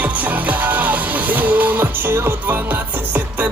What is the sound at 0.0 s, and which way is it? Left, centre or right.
Music, centre.